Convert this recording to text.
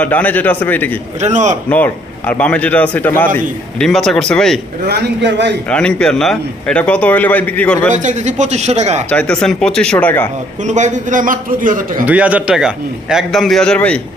ডানে যেটা আছে ভাই, এটা কি? এটা নর। নর। আর বামে যেটা আছে এটা মাদি। মাদি। ডিম বাচ্চা করছে ভাই? এটা রানিং পেয়ার ভাই। রানিং পেয়ার না? এটা কত হইলে ভাই বিক্রি করবেন? ভাই চাইতেছি 2500 টাকা। চাইতেছেন 2500 টাকা। হ্যাঁ, কোনো ভাই যদি নেয় মাত্র 2000 টাকা। 2000 টাকা। একদম 2000 ভাই।